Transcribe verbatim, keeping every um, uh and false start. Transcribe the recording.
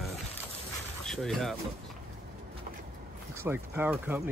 Show you how it looks. Looks like the power company.